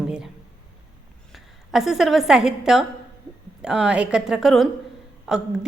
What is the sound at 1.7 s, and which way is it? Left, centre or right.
A woman's voice, centre.